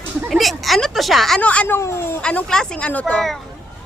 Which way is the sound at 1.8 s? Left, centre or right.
Left.